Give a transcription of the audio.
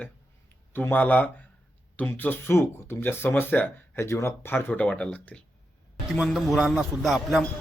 तुम्हाला तुमचं सुख, तुमच्या समस्या ह्या जीवनात फार छोट्या वाटायला लागतील. मतिमंद मुलांना सुद्धा आपल्या.